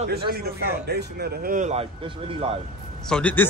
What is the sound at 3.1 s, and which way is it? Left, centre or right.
Speech, centre.